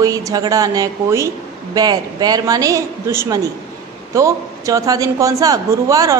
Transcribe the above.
कोई झगड़ा न कोई बैर, बैर माने दुश्मनी। तो चौथा दिन कौन सा? गुरुवार। और।